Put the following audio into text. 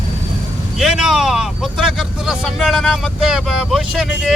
ಏನು ಪತ್ರಕರ್ತರ ಸಮ್ಮೇಳನ ಮತ್ತೆ ಭವಿಷ್ಯ ನಿಧಿ.